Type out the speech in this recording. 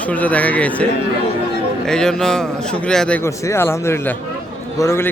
সূর্য দেখা গিয়েছে, এই জন্য শুক্রিয়া আদায় করছি, আলহামদুলিল্লাহ। গরুগুলি।